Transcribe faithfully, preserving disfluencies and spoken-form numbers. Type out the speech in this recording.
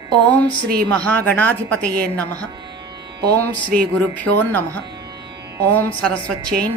ఓం శ్రీ మహాగణాధిపతయే నమః. ఓం శ్రీ గురుభ్యో నమః. ఓం సరస్వత్యై.